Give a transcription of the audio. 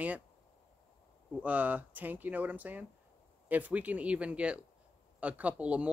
tank, you know what I'm saying? If we can even get a couple of more.